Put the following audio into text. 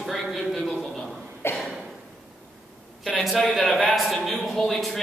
A very good biblical number. Can I tell you that I've asked a new Holy Trinity?